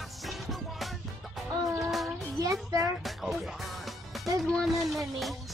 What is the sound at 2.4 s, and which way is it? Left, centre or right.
Child singing, right.